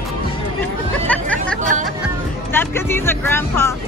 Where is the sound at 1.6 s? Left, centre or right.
Right.